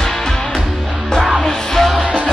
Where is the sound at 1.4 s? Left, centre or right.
Centre.